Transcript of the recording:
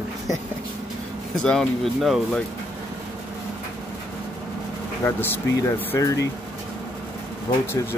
Cause I don't even know. Like, got the speed at 30, voltage